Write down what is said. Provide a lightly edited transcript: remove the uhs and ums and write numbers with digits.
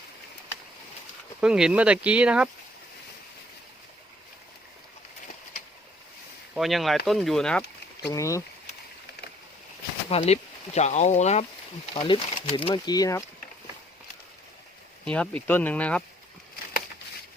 เพิ่งเห็นเมื่อตะกี้นะครับ ก็ยังหลายต้นอยู่นะครับ ตรงนี้ พาลิปจะเอานะครับพาลิปเห็นเมื่อกี้นะครับ นี่ครับอีกต้นหนึ่งนะครับ